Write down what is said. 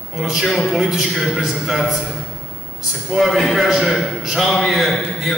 Po načelu političke reprezentacije se pojavi i kaže žao mi je, nije.